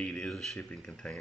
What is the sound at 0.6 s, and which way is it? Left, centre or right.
Speech, centre.